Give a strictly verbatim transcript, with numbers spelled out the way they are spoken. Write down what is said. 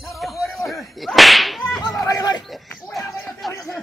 ওরে বাবা রে।